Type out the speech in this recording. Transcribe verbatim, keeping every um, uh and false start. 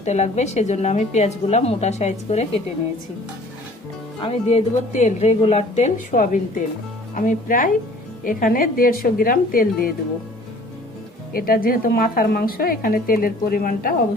লাগবে, সেজন্য আমি পেঁয়াজগুলো মোটা সাইজ করে কেটে নিয়েছি। আমি দিয়ে দেবো তেল, রেগুলার তেল, সয়াবিন তেল। আমি প্রায় এখানে দেড়শো গ্রাম তেল দিয়ে দেবো। এটা যেহেতু মাথার মাংস, এখানে তেলের পরিমাণটা অবশ্যই।